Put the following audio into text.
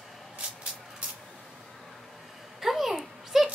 Come here. Sit.